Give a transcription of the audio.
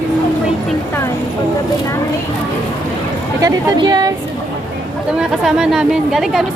Waiting time. Paggabi namin. Ika dito, Jer. Ito mga kasama namin. Galing kami.